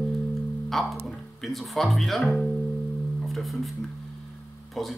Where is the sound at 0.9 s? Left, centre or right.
Centre.